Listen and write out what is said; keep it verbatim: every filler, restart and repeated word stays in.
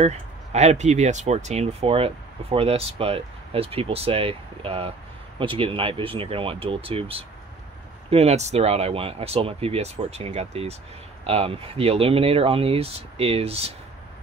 I had a P V S fourteen before it, before this, but as people say, uh, once you get a night vision, you're gonna want dual tubes. And that's the route I went. I sold my P V S fourteen and got these. Um, the illuminator on these is